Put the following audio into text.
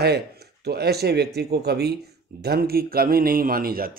है तो ऐसे व्यक्ति को कभी धन की कमी नहीं मानी जाती।